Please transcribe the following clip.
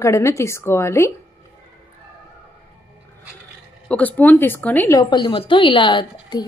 అవకాడోనే తీసుకోవాలి. ఒక స్పూన్ తీసుకొని లోపలిది మొత్తం ఇలా.